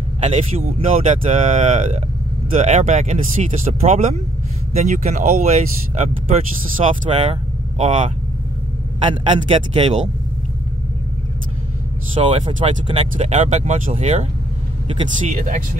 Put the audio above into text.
And if you know that the airbag in the seat is the problem, then you can always purchase the software and get the cable. So if I try to connect to the airbag module here, you can see it actually.